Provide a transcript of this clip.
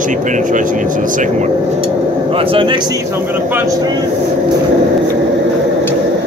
Penetrating into the second one. Right, so next heat I'm going to punch through.